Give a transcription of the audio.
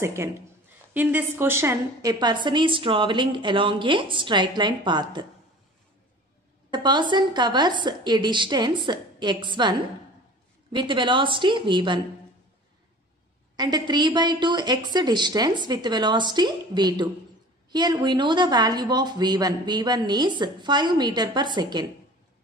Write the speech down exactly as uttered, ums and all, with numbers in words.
Second. In this question, a person is traveling along a straight line path. The person covers a distance x one with velocity v one and a three by two x distance with velocity v two. Here we know the value of v one. v one is five meter per second.